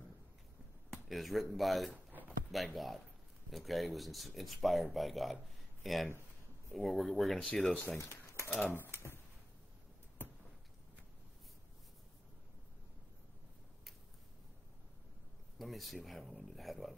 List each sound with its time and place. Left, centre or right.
0.9 s speech: centre
8.0 s a sound: left
8.7 s speech: left
15.6 s speech: centre